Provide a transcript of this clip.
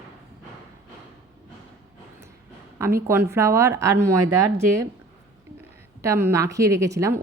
আমি কর্নফ্লাওয়ার আর ময়দার যেটা মাখিয়ে রেখেছিলাম।